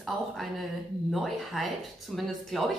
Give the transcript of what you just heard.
Auch eine Neuheit, zumindest glaube ich.